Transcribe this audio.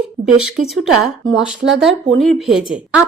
বেশ কিছুটা মশলাদার পনির ভেজে।